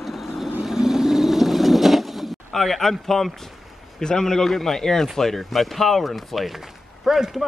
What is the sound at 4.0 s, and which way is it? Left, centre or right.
Speech, left.